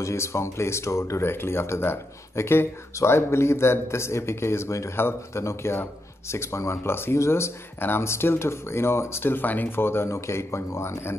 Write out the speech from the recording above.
From Play Store directly after that. Okay, so I believe that this APK is going to help the Nokia 6.1 Plus users, and I'm still finding for the Nokia 8.1 and